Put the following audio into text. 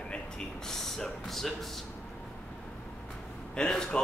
In 1976, and it's called.